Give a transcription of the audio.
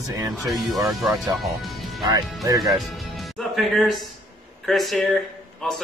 And show you our garage sale haul. All right, later, guys. What's up, pickers? Chris here, also